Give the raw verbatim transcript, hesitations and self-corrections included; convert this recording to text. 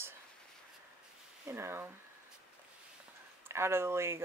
You know, out of the league.